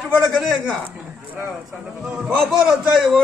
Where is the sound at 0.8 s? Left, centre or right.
Right.